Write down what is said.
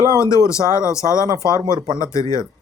இதெல்லாம் வந்து ஒரு சாதாரண ஃபார்மர் பண்ண தெரியாது.